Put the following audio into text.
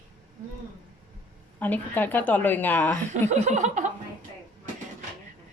อันนี้คือการขั้นตอนโรยงา ไม่ใส่มาตรงนี้ค่ะ